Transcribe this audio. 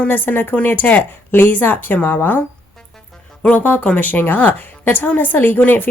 2022ခုနှစ်ထက်၄ဆဖြစ်မှာပါ။ဥရောပကော်မရှင်က2024ခုနှစ်။